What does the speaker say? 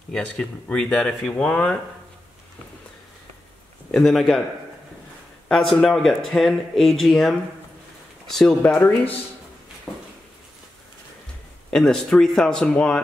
You guys could read that if you want. And then I got, as of now, I got 10 AGM sealed batteries and this 3,000 watt.